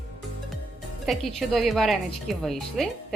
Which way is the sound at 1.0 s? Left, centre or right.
Centre.